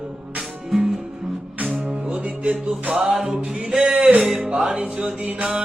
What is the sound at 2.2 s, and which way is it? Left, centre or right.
Music, right.